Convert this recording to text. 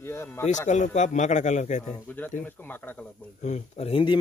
तो इस कलर को आप माकड़ा कलर कहते हैं। गुजराती में इसको माकड़ा कलर बोलते हैं। और हिंदी।